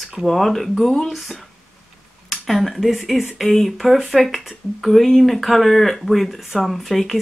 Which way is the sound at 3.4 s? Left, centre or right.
Centre.